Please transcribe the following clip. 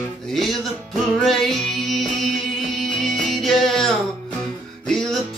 Hear the parade, yeah. Hear the